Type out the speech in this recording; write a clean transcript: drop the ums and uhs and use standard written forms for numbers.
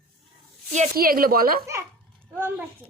কি কি এগুলো বলো? মোমবাতি।